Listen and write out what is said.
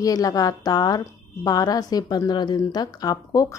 ये लगातार 12 से 15 दिन तक आपको।